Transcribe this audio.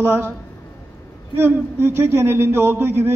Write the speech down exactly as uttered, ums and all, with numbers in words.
Tüm ülke genelinde olduğu gibi.